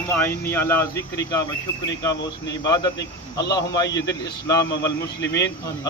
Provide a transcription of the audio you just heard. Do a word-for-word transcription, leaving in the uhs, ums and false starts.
अइन्नी अला ज़िक्रिका व शुक्रिका व हुस्न इबादतिक। अल्लाहुम्मा अय्यिदिल इस्लाम वल मुस्लिमीन।